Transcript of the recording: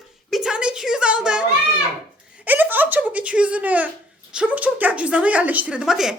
Bir tane 200 aldı. Elif al çabuk 200'ünü. Çabuk çabuk gel cüzdana yerleştirelim hadi.